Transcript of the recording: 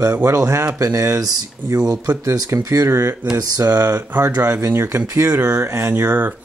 But what will happen is you will put this hard drive in your computer, and your